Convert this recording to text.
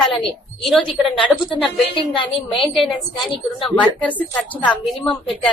ఈ రోజు ఇక్కడ నడుపుతున్న బిల్డింగ్ గానీ, మెయింటెనెన్స్ గానీ, ఇక్కడ ఉన్న వర్కర్స్ ఖర్చుగా మినిమం పెట్టారు.